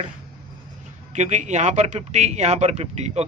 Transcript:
क्योंकि यहाँ पर 50, यहाँ पर 50।